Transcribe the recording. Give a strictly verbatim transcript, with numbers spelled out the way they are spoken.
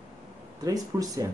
três por cento.